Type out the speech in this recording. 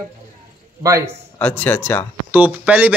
22। अच्छा, तो पहले।